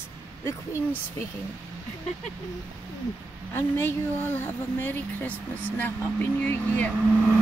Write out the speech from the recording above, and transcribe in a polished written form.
The Queen speaking. And may you all have a Merry Christmas and a Happy New Year.